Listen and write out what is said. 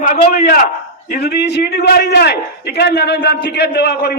পাগল হইয়া যদি সিট গাড়ি যায়, এখান জানেন তার টিকিট দেওয়া করি।